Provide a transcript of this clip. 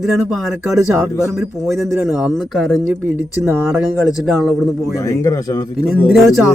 എന്തിനാണ് പാലക്കാട് ഷാഫി പറമ്പിൽ പോയത്? എന്തിനാണ്? അന്ന് കരഞ്ഞ് പിടിച്ച് നാടകം കളിച്ചിട്ടാണല്ലോ ഇവിടുന്ന് പോയത്. ഭയങ്കര ഷാഫിക്ക്. പിന്നെ എന്തിനാണ്?